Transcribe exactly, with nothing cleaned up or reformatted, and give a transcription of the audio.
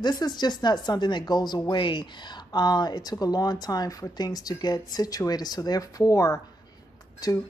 This is just not something that goes away. Uh, it took a long time for things to get situated. So therefore, to